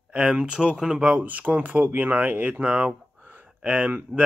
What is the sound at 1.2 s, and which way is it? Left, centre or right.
Speech, right.